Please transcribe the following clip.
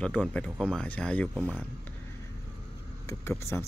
รถด่วน86ก็มาช้าอยู่ประมาณ เกือบ